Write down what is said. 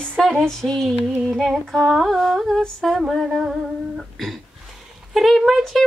सरशील खास मला. रिमझिम.